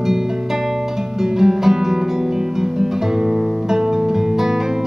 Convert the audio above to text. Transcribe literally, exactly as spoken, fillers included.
(no speech)